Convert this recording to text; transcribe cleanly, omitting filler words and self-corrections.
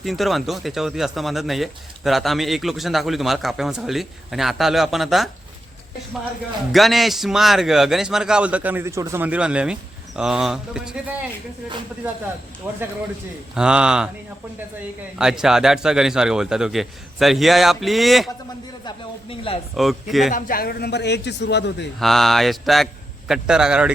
तीन तर बांधतो, त्याच्यावरती जास्त बांधत नाहीये. तर आता आम्ही एक लोकेशन दाखवली तुम्हाला काप्या माणसाखाली आणि आता आलोय आपण आता गणेश मार्ग. गणेश मार्ग का बोलतात? कारण इथे छोटंसं मंदिर बांधले आम्ही. मंदिर नाही, इकडे सगळे गणपती जातात वरच्या रोडचे. आणि आपण त्याचा एक आहे. अच्छा, that's Ganesh मार्ग बोलतात. ओके, सर, ही आहे आपली बाप्पाचं मंदिरच आपल्या ओपनिंगला. आमच्या आगरवाडी नंबर 1 ची सुरुवात होते. हा, #कट्टर आगरवाडी.